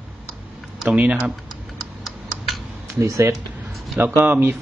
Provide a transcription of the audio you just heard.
ตรงนี้นะครับ Reset แล้วก็มี